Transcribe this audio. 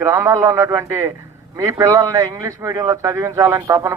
గ్రామాల్లో ఉన్నటువంటి మీ పిల్లల్ని ఇంగ్లీష్ మీడియంలో చదివించాలని తపన.